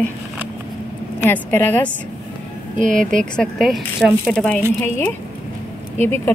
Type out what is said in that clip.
Asparagus, ये देख सकते हैं ट्रम्पेट वाइन है ये भी।